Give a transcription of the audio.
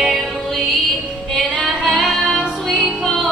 Family in a house we call.